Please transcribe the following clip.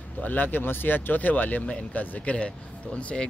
तो अल्लाह के मसीहा चौथे वाले में इनका ज़िक्र है। तो उनसे एक।